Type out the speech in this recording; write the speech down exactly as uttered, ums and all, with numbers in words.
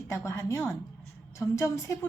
있다고 하면 점점 세부.